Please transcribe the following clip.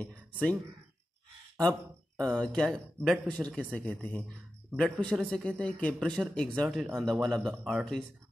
सही। अब क्या ब्लड प्रेशर कैसे कहते हैं? ब्लड प्रेशर ऐसे कहते हैं कि pressure exerted on the wall of the arteries।